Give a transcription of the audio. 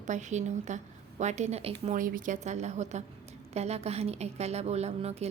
उपाशी नव्हता. वाटेनं एक मोळी भिक्या चालला होता. त्याला कहाणी ऐकायला बोलावणं केलं.